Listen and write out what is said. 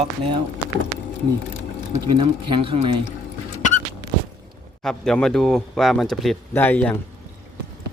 ล็อกแล้ว นี่มันจะเป็นน้ำแข็งข้างใน ครับเดี๋ยวมาดูว่ามันจะผลิตได้ยัง